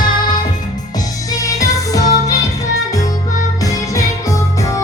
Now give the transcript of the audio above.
Ти до хлопчика люба вишенько.